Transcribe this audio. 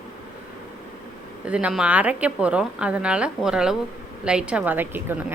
இது நம்ம அரைக்க போகிறோம், அதனால் ஓரளவு லைட்டாக வதக்கிக்கணுங்க.